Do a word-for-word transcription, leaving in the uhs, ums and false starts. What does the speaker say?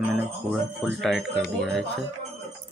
मैंने पूरा full tight कर दिया है इसे।